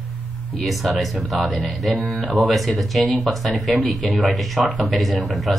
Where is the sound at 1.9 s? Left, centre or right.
Right.